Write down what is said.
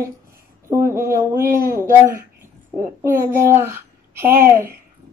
To the wind their hair.